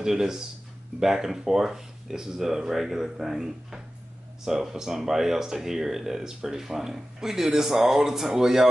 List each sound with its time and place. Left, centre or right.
0.0 s speech: centre